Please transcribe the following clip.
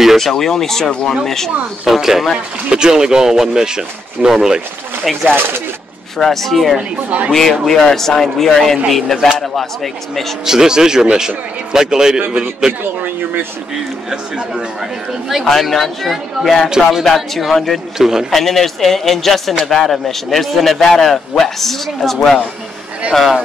Years. So we only serve one mission. Okay. But you only go on one mission, normally. Exactly. For us here, we are assigned, we are in the Nevada Las Vegas mission. So this is your mission. Like the lady... How many people are in your mission? That's his room right here. Like I'm not sure. Yeah, probably about 200. 200. And then there's, in just the Nevada mission, there's the Nevada West as well.